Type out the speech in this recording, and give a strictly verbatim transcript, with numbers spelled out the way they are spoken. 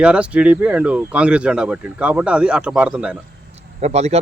TRS, TDP and Congress జెండా పట్టిండు కాబట్టి అది అట్లా పాడుతుంది ఆయన. రేపు అధికారం.